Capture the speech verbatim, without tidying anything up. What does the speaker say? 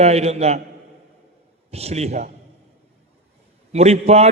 ആയിരുന്ന ശ്ലീഹ മുറിപ്പാട്.